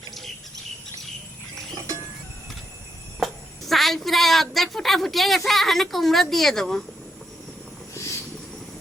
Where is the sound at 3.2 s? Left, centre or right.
Centre.